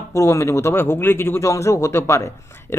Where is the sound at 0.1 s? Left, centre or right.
Left.